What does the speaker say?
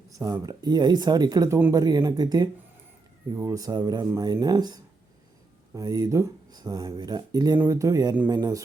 ಸಾವಿರ. ಈ 5,000 ಈ ಕಡೆ ತೊಗೊಂಡು ಬರ್ರಿ, ಏನಾಗ್ತೈತಿ? 7,000 ಮೈನಸ್ 5,000. ಇಲ್ಲಿ ಏನು ಉಳಿತು? N minus.